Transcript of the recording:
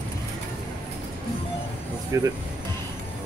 Let's get it.